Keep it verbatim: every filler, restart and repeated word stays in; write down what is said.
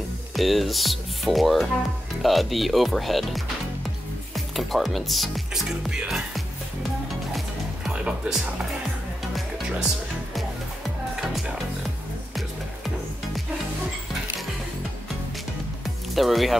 Is for uh, the overhead compartments. It's gonna be a probably about this high, like a dresser. It comes down and then goes back. That way we have